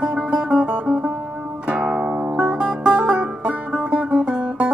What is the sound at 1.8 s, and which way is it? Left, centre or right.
Music, centre.